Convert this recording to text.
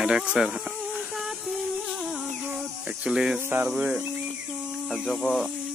Aidak sir. Actually, sir bí ajjoko